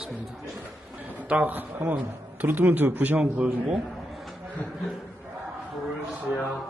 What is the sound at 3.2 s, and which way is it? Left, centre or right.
Speech, centre.